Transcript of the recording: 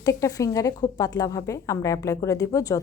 প্রত্যেকটা ফিঙ্গারে খুব পাতলাভাবে আমরা অ্যাপ্লাই করে দিব।